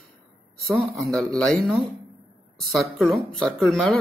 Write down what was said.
So அந்த லைனும் சர்க்கிளும் circle மேலே.